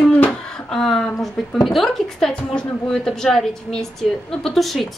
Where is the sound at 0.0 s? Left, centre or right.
Centre.